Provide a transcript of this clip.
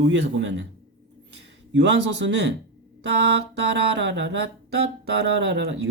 위에서 보면은 유한소수는 딱 따라라라라 따 따라라라라.